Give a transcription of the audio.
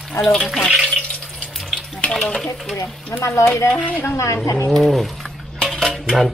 เอาลงค่ะ แล้วก็ลงเพชรบุรีน้ำมันร้อนอยู่แล้วไม่ต้องนานค่ะ โอ้ นาน